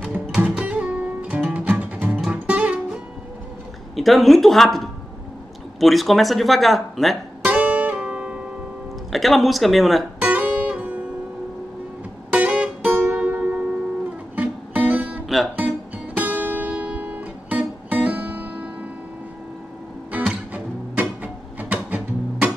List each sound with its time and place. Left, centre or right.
0.1 s music: centre
3.9 s speech: centre
7.4 s music: centre
9.1 s speech: centre
10.2 s music: centre
12.3 s music: centre
20.2 s music: centre